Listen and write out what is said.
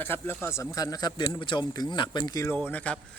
นะครับแล้วข้อสำคัญนะครับเรียนท่านผู้ชมถึงหนักเป็นกิโลนะครับ